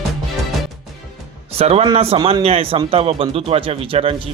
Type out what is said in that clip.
सर्वांना समान न्याय, समता व बंधुत्वाच्या विचारांची.